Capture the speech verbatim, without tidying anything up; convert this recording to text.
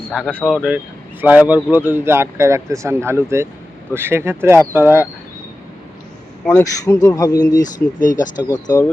ঢাকা শহরের ফ্লাইওভারগুলোতে যদি আটকায় রাখতে চান ঢালুতে, তো সেক্ষেত্রে আপনারা অনেক সুন্দরভাবে কিন্তু স্মুথলি এই কাজটা করতে পারবেন।